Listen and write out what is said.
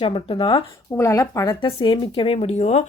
மட்டும்தான் உங்களால் பணத்தை சேமிக்கவே முடியும்.